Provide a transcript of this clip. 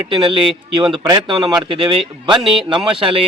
ನಿಟ್ಟಿನಲ್ಲಿ ಈ ಒಂದು ಪ್ರಯತ್ನವನ್ನು ಮಾಡ್ತಿದ್ದೇವೆ. ಬನ್ನಿ, ನಮ್ಮ ಶಾಲೆಯ.